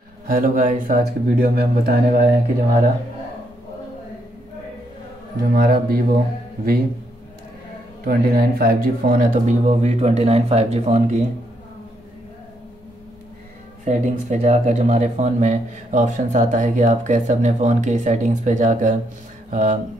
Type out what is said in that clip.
Hello guys, आज की video में हम बताने वाले हैं कि जो हमारा Vivo V29 5G phone है, तो Vivo V29 5G phone की सेटिंग्स पे जाकर जो हमारे फ़ोन में ऑप्शंस आता है कि आप कैसे अपने फ़ोन की सेटिंग्स पे जाकर।